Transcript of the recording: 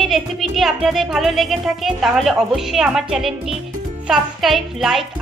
এই রেসিপিটি আপনাদের ভালো লেগে থাকে তাহলে অবশ্যই আমার চ্যানেলটি সাবস্ক্রাইব, লাইক।